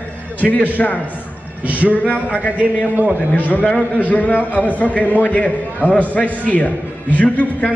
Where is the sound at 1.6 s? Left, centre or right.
Right.